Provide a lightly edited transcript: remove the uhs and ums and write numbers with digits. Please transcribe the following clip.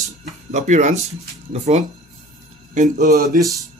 The appearance, the front, and this.